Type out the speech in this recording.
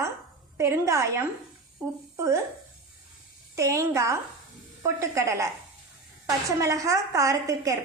பெருங்காயம், உப்பு, தேங்காய், பொட்டுக்கடலை, பச்சை மிளகாய் காரத்திற்கேற்ப.